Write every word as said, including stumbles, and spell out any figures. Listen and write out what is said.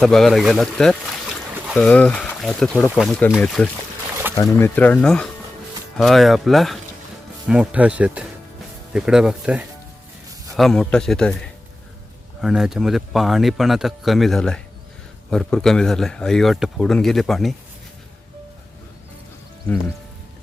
आता बघायला गेलात तर अ, आता थोडं पाणी कमी येतं. आणि मित्रांनो, हा आहे आपला मोठा शेत. इकडे बघताय, हा मोठा शेत आहे आणि याच्यामध्ये पाणी पण आता कमी झालं आहे, भरपूर कमी झालं आहे. आई वाटतं फोडून गेले पाणी. हम्म.